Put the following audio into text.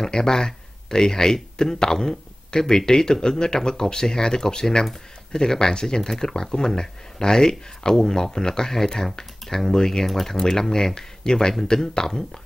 E3 thì hãy tính tổng cái vị trí tương ứng ở trong cái cột C2 tới cột C5. Thế thì các bạn sẽ nhìn thấy kết quả của mình nè. Đấy, ở quận 1 mình là có hai thằng, thằng 10.000 và thằng 15.000. Như vậy mình tính tổng.